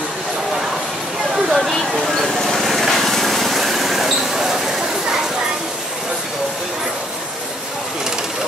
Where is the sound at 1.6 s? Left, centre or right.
Centre.